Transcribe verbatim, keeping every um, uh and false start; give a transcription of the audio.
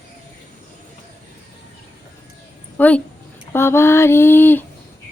ওই বাবা রে।